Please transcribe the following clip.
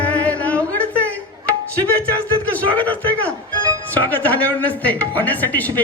अवघडच आहे. शुभेच्छा असतात का स्वागत असतंय का? स्वागत झाल्यावर नसते, होण्यासाठी शुभेच्छा.